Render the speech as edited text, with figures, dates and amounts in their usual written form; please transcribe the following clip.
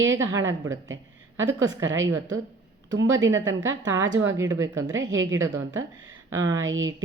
ಬೇಗ ಹಾಳಾಗ್ಬಿಡುತ್ತೆ. ಅದಕ್ಕೋಸ್ಕರ ಇವತ್ತು ತುಂಬ ದಿನ ತನಕ ತಾಜವಾಗಿ ಇಡಬೇಕಂದ್ರೆ ಹೇಗಿಡೋದು ಅಂತ ಈ.